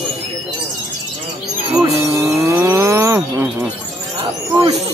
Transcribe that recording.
(no speech)